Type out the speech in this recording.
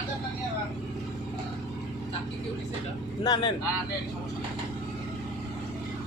না, নেন। না, নেন, সমস্যা নেই।